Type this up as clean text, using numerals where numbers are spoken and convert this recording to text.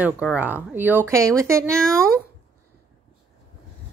Little girl, are you okay with it now?